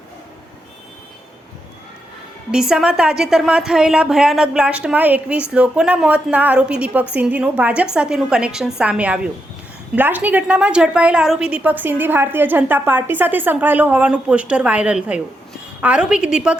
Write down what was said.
ડીસામાં તાજેતરમાં થયેલા ભયાનક બ્લાસ્ટમાં 21 લોકોના મોતના આરોપી દીપક સિંધીનું ભાજપ સાથેનું કનેક્શન સામે આવ્યું. બ્લાસ્ટની ઘટનામાં ઝડપાયેલ આરોપી દીપક સિંધી ભારતીય જનતા પાર્ટી સાથે સંકળાયેલો હોવાનું પોસ્ટર વાયરલ થયું. આરોપી દીપક